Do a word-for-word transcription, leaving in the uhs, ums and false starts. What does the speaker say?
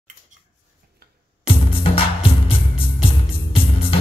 (no speech)